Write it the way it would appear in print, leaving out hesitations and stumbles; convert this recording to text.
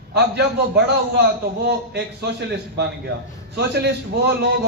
अब जब वो बड़ा हुआ तो वो एक सोशलिस्ट बन गया। सोशलिस्ट वो लोग।